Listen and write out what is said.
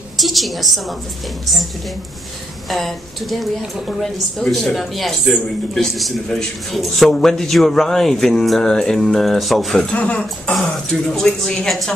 Teaching us some of the things. And today? Today we have already spoken about, yes. Today we're in the Business Innovation Forum. So when did you arrive in Salford? Ah, do not. We had some.